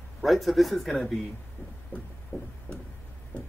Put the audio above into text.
Right? So this is going to be